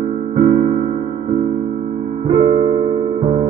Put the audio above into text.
(no speech)